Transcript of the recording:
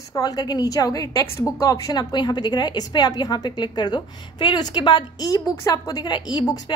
Scroll करके नीचे आओगे, टेक्स्ट बुक का ऑप्शन आपको यहाँ पे दिख रहा है, इस पर आप यहाँ पे क्लिक कर दो। फिर उसके बाद ई बुक्स आपको दिख रहा है, ई बुक्स पे।